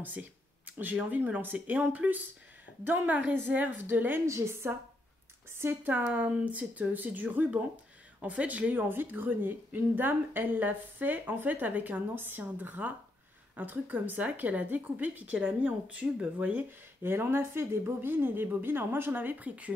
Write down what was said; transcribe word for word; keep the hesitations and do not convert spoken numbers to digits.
J'ai envie de me lancer. Et en plus, dans ma réserve de laine, j'ai ça. C'est un, c'est, c'est du ruban. En fait, je l'ai eu en vide-grenier. Une dame, elle l'a fait en fait avec un ancien drap, un truc comme ça, qu'elle a découpé puis qu'elle a mis en tube, vous voyez. Et elle en a fait des bobines et des bobines. Alors moi, j'en avais pris qu'une.